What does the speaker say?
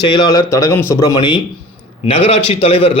செயலாளர் தடகம் சுப்பிரமணி, நகராட்சி தலைவர்.